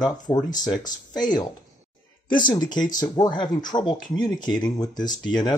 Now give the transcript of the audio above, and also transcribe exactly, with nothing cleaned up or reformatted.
dot forty-six failed. This indicates that we're having trouble communicating with this D N